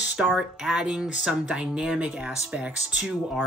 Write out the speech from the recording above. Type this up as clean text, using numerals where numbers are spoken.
Start adding some dynamic aspects to our